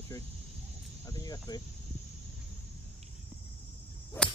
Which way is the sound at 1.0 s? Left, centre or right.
Centre.